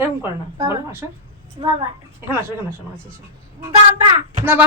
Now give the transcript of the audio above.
এরকম করে না, বলো আসো। বাবা। এখানে আসো, এখানে আসো, আমার কাছে এসো। বাবা। না।